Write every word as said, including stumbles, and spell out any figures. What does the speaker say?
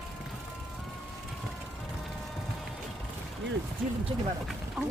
일, 뒤를 좀 챙겨봐라.